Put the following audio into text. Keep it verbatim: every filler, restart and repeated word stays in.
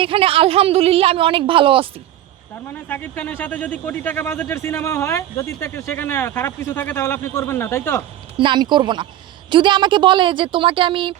এখানে আলহামদুলিল্লাহ আমি অনেক ভালো আছি। তার মানে সাকিব খানের সাথে যদি কোটি টাকা বাজেটের সিনেমা হয়, যদি তাকে সেখানে খারাপ কিছু থাকে তাহলে আপনি করবেন না, তাই তো? না, আমি করব না। যদি আমাকে বলে যে তোমাকে আমি